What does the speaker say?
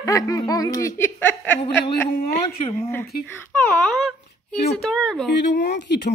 Wonky. Nobody will even want you, Wonky. Aw, he's adorable. You're the wonky.